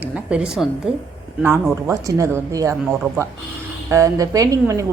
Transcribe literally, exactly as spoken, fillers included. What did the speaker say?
பெருசு வந்து நானூறுரூவா, சின்னது வந்து இரநூறுபா. இந்த பெயிண்டிங் பண்ணி.